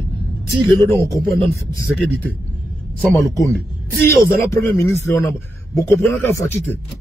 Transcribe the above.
Ti lelo donc ocomprendre nanu Tshisekedi te. Sama Lukonde, ti ozala premier ministre wana, bokomprenaka Fatshi te.